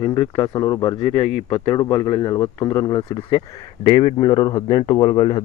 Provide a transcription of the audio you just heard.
Heinrich Klaasen ಅವರು ಭರ್ಜರಿಯಾಗಿ 22 ಬಾಲ್ಗಳಲ್ಲಿ 41 ರನ್ಗಳನ್ನು ಸಿಡಿಸಿ, David Miller ಅವರು 18 ಬಾಲ್ಗಳಲ್ಲಿ.